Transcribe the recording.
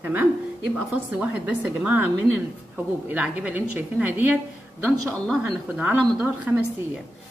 تمام. يبقى فص واحد بس يا جماعة من الحبوب العجيبة اللي أنتم شايفينها ديت، ده ان شاء الله هناخدها على مدار 5 أيام.